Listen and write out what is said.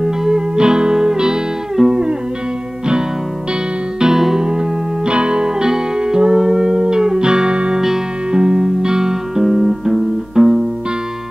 (no speech)